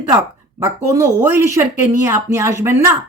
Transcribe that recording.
বা কোনো ওয়েলউইশারকে নিয়ে আপনি আসবেন না।